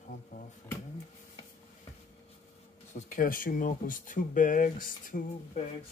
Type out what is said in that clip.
Pump off here. So cashew milk was 2 bags, 2 bags.